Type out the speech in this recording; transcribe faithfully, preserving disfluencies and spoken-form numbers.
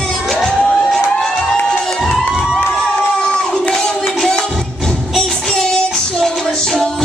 You know it, no, ain't scared, show, show.